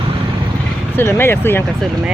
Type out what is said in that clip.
ซื้อเลยแม่อยากซื้อหยังก็ซื้อเลยแม่